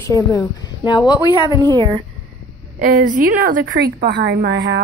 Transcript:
Shamu. Now what we have in here is, you know, the creek behind my house.